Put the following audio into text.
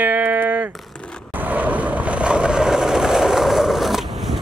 Here.